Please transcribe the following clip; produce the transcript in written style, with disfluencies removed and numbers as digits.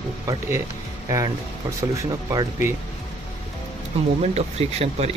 part A, and for solution of part B, moment of friction per